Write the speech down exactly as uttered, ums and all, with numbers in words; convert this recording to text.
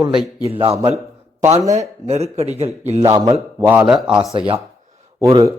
தொல்லை இல்லாமல், பண நெருக்கடிகள் இல்லாமல் வாழ ஆசையா? ஒரு